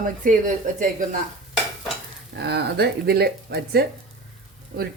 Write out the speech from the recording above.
Mix ചെയ്ത് വെച്ചേക്കുന്ന അത് ഇതിൽ വച്ച് ഉരുട്ടി.